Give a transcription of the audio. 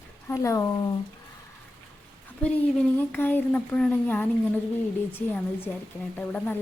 Hello, അപ്പോൾ ഒരു evening ഒക്കെ ആയിരുന്നപ്പോഴാണ് ഞാനിങ്ങനൊരു വീഡിയോ ചെയ്യാമെന്ന് വിചാരിക്കുന്നത് കേട്ടോ. ഇവിടെ നല്ല